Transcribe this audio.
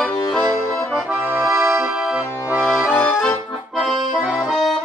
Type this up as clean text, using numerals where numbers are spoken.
(no speech)